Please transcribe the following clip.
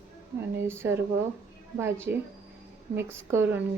आणि सर्व भाजी मिक्स करून.